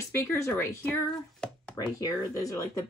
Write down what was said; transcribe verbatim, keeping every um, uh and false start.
Speakers are right here, right here. Those are like the